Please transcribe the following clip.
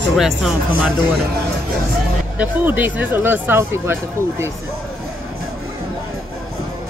The rest home for my daughter. The food decent. It's a little salty, but the food decent.